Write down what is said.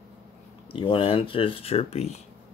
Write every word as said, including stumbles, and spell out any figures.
You want answers, Chirpy?